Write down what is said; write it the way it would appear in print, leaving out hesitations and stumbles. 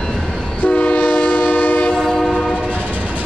(no speech)